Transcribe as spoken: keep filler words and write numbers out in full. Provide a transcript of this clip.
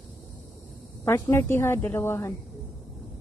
Partner tiha, dalawahan.